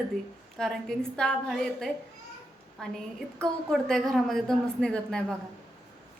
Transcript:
कारण की नुसतं आभाळ येतंय आणि इतकं उकडतंय घरामध्ये, दमच निघत नाही बघा.